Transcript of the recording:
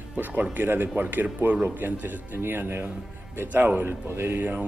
Pues cualquiera de cualquier pueblo que antes tenían vetado el poder ir a